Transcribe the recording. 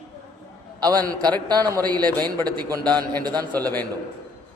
அவன் கரெக்டான முறையிலே பயன்படுத்தி கொண்டான் என்றுதான் சொல்ல வேண்டும்.